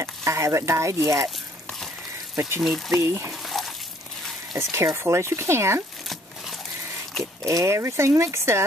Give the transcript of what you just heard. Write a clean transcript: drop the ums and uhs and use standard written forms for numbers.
I haven't dyed yet, but you need to be as careful as you can. Get everything mixed up.